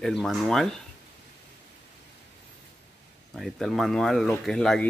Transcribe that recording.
El manual. Ahí está el manual, lo que es la guía.